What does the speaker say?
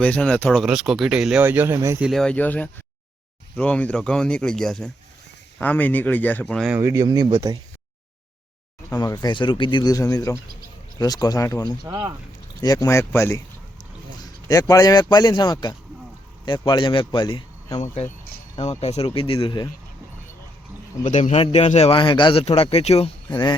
ભાઈ છે ને થોડોક રસકો કીટો લેવા ગયો છે, મેથી લેવા ગયો છે. રો મિત્રો, ઘઉં નીકળી ગયા છે, આમે નીકળી ગયા છે, પણ અહીંયા વિડીયો નહીં બતાય. આમાં કઈ શરૂ કરી દીધું છે મિત્રો રસકો છાંટવાનું. એકમાં એક પાલી, એક પાળી એક પાલી ને સામક્કા, એક પાળી એક પાલી. આમાં કઈ શરૂ કરી દીધું છે. બધા એમ છાંટી દેવાનું છે. વાહે ગાજર થોડાક કચ્યું અને.